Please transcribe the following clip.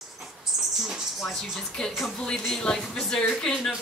Watch you just get completely like berserk in a